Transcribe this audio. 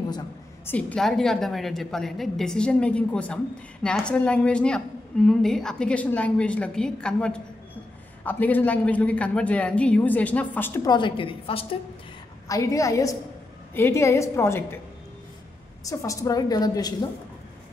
కోసం. క్లారిటీగా అర్థమయ్యేటట్టు చెప్పాలి అంటే డెసిషన్ మేకింగ్ కోసం న్యాచురల్ లాంగ్వేజ్ని నుండి అప్లికేషన్ లాంగ్వేజ్లోకి కన్వర్ట్ చేయడానికి యూజ్ చేసిన ఫస్ట్ ప్రాజెక్ట్ ఇది. First ATIS project. So first project develop చేసిండు.